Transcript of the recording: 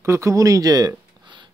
그래서 그분이 이제